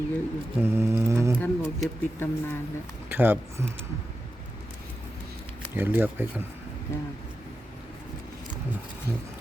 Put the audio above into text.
เยอะอยู่ อืม ท่านบอกจะปิดตำนานแล้ว ครับ เดี๋ยวเลือกไปก่อน จ้า